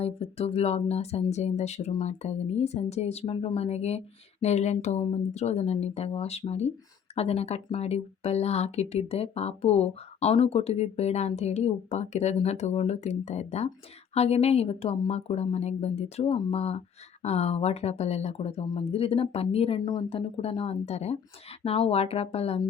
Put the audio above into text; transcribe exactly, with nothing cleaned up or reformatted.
ಇವತ್ತು ವ್ಲಾಗ್ನ ಸಂಜೆಯಿಂದ ಶುರು ಮಾಡ್ತಾಯಿದ್ದೀನಿ. ಸಂಜೆ ಯಜಮಾನ್ರು ಮನೆಗೆ ನೇರಳೆಹಣ್ಣು ತೊಗೊಂಬಂದಿದ್ರು. ಅದನ್ನು ನೀಟಾಗಿ ವಾಶ್ ಮಾಡಿ ಅದನ್ನು ಕಟ್ ಮಾಡಿ ಉಪ್ಪೆಲ್ಲ ಹಾಕಿಟ್ಟಿದ್ದೆ. ಪಾಪು ಅವನು ಕೊಟ್ಟಿದ್ದಿದ್ದು ಬೇಡ ಅಂತ ಹೇಳಿ ಉಪ್ಪು ಹಾಕಿರೋದನ್ನು ತೊಗೊಂಡು ತಿಂತಾಯಿದ್ದ. ಹಾಗೆಯೇ ಇವತ್ತು ಅಮ್ಮ ಕೂಡ ಮನೆಗೆ ಬಂದಿದ್ದರು. ಅಮ್ಮ ವಾಟರ್ ಆ್ಯಪಲೆಲ್ಲ ಕೂಡ ತೊಗೊಂಬಂದಿದ್ರು. ಇದನ್ನು ಪನ್ನೀರ್ ಹಣ್ಣು ಅಂತಲೂ ಕೂಡ ನಾವು ಅಂತಾರೆ, ನಾವು ವಾಟರ್ ಆ್ಯಪಲ್.